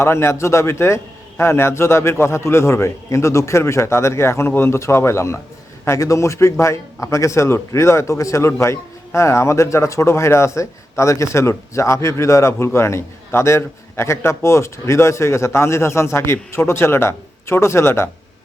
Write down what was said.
তারা ন্যায্য দাবিতে, হ্যাঁ, ন্যায্য দাবির কথা তুলে ধরবে, কিন্তু দুঃখের বিষয় তাদেরকে এখনও পর্যন্ত ছোঁয়া পাইলাম না। হ্যাঁ, কিন্তু মুশফিক ভাই আপনাকে স্যালুট, হৃদয় তোকে স্যালুট ভাই। হ্যাঁ, আমাদের যারা ছোট ভাইরা আছে তাদেরকে স্যালুট, যে আফিফ হৃদয়রা ভুল করেনি, তাদের এক একটা পোস্ট হৃদয় ছুঁয়ে গেছে। তানজিদ হাসান সাকিব, ছোট ছেলেটা।